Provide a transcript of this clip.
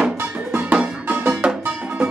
(no speech)